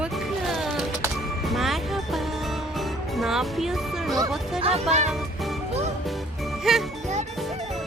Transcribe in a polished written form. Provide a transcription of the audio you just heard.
Bakın. Merhaba. Ne yapıyorsun robot araba?